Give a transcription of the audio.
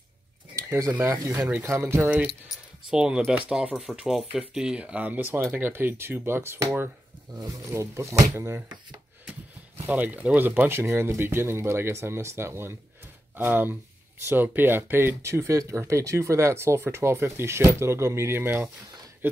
Here's a Matthew Henry commentary. Sold on the best offer for $12.50. This one I think I paid $2 for. A little bookmark in there. Thought there was a bunch in here in the beginning, but I guess I missed that one. So yeah, paid $2.50 or paid $2 for that. Sold for $12.50 shipped. It'll go media mail.